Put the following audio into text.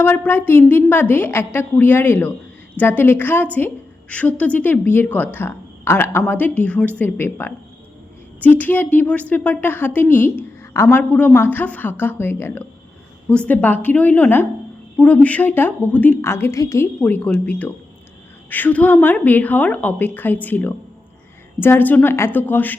আবার প্রায় 3 দিন বাদে একটা কুরিয়ার এলো, যাতে লেখা আছে সত্যজিতের বিয়ের কথা আর আমাদের ডিভোর্সের পেপার। চিঠি আর ডিভোর্স পেপারটা হাতে নিয়েই আমার পুরো মাথা ফাঁকা হয়ে গেল। বুঝতে বাকি রইল না পুরো বিষয়টা বহুদিন আগে থেকেই পরিকল্পিত, শুধু আমার বের হওয়ার অপেক্ষায় ছিল, যার জন্য এত কষ্ট।